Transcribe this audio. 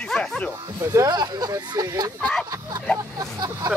Tu fais ça.